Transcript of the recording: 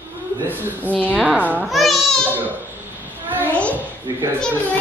This is Yeah. supposed to go. Because this